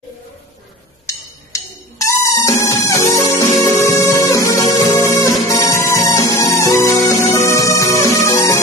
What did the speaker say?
(no speech)